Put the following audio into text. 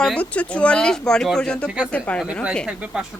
সর্বোচ্চ 44 বডি পর্যন্ত পড়তে পারবেন, ওকে। থাকবে 500।